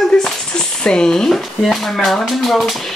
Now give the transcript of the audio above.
This is the same. Yeah, my Marilyn Monroe.